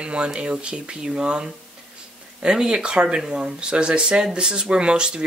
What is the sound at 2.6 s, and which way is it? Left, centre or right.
Speech, centre.